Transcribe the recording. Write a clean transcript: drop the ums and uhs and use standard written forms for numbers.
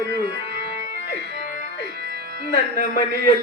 ನನ್ನ ಮನೆಯಲ್ಲಿ.